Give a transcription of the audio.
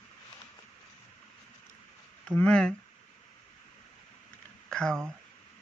ତୁମେ ଖାଅ।